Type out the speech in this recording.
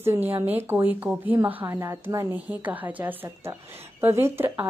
दुनिया में कोई को भी महान आत्मा नहीं कहा जा सकता। पवित्र।